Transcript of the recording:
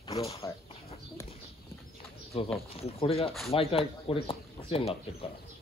はい。そうそう、これが毎回これ癖になってるから。